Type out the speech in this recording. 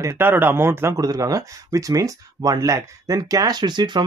டெட்டாரோட amount தான் கொடுத்துருக்காங்க, which means 1 lakh. Then cash receipt from.